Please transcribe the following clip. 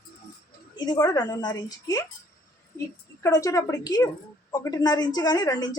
ఇది కూడా 2.5 ఇంచుకి. ఇక్కడ వచ్చేటప్పటికి 1.5 ఇంచు కానీ 2 ఇంచు.